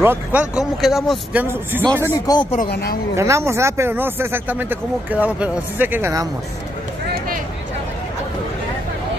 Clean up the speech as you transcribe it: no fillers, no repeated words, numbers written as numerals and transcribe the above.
¿Cómo quedamos? Ya no, sí, no sé ni cómo, pero ganamos. Ganamos, ¿verdad? Pero no sé exactamente cómo quedamos, pero sí sé que ganamos.